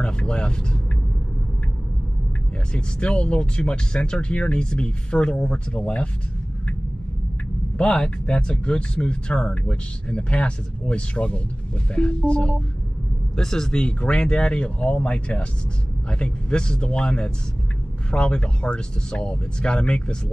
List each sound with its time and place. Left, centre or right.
0.0 s speech: centre
2.7 s speech: left
7.7 s speech: centre